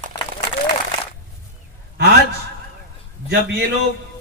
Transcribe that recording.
आज जब ये लोग